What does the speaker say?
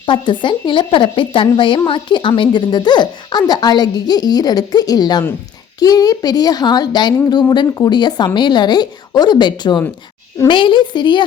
10 send நிலப்பரப்பை தன்வயமாக்கி அமைந்திருந்தது அந்த அழகிய ஈரடுக்கு இல்லம். கீழே பெரிய ஹால், டைனிங் ரூமுடன் கூடிய சமையலறை, ஒரு பெட்ரூம். மேலே சிறிய